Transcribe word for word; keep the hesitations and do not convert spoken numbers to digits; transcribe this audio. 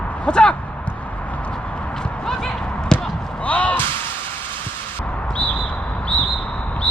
가자!